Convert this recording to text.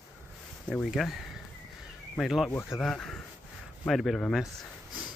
There we go. Made light work of that. Made a bit of a mess.